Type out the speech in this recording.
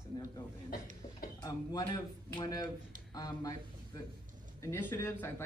In their buildings. One of the initiatives I'd